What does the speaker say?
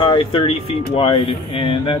High, 30 feet wide, and that